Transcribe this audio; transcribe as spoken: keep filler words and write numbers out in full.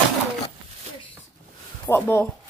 What bowl?